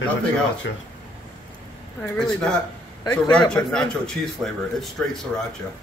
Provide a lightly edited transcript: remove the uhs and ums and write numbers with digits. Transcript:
Nothing else. I really It's not sriracha nacho cheese flavor. It's straight sriracha.